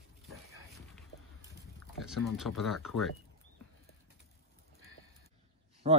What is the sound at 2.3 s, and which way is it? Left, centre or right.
Speech, centre.